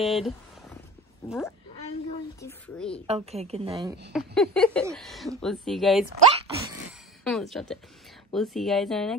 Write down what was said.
I'm going to sleep. Okay, good night. We'll see you guys. Almost dropped it. We'll see you guys in our next.